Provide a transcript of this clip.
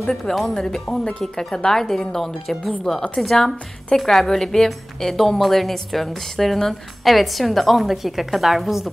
Ve onları bir 10 dakika kadar derin dondurucuya, buzluğa atacağım. Tekrar böyle bir donmalarını istiyorum dışlarının. Evet, şimdi 10 dakika kadar buzluk.